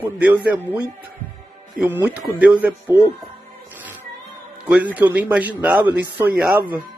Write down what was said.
Com Deus é muito, e o muito com Deus é pouco. Coisas que eu nem imaginava, nem sonhava.